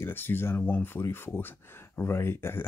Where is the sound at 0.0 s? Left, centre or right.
Left.